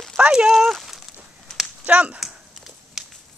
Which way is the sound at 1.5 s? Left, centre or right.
Centre.